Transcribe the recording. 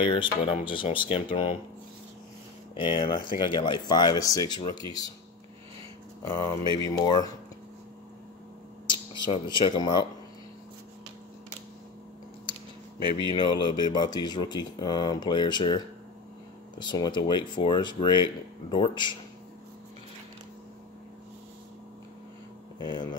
Players, but I'm just gonna skim through them. And I think I got like 5 or 6 rookies, maybe more. So I have to check them out. Maybe you know a little bit about these rookie players here. This one with the Wake Forest, Greg Dortch. And